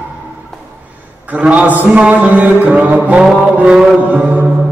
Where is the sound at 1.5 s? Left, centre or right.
Right.